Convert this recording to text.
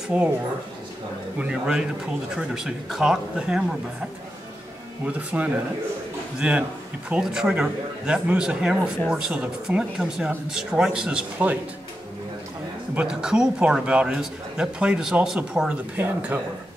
Forward when you're ready to pull the trigger. So you cock the hammer back with the flint in it. Then you pull the trigger, that moves the hammer forward so the flint comes down and strikes this plate. But the cool part about it is that plate is also part of the pan cover.